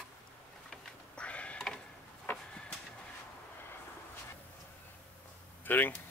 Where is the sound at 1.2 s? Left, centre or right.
Left.